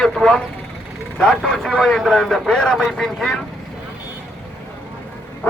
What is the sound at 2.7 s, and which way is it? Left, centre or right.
Speech, centre.